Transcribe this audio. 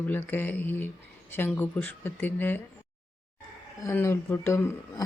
ൊക്കെ ഈ ശംഖുപുഷ്പത്തിന്റെ നൂൽപുട്ടും.